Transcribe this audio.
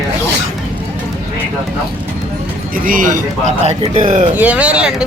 ఇది ఆ ప్యాకెట్. ఏమేళ్ళండి?